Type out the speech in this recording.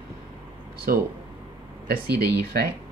So let's see the effect.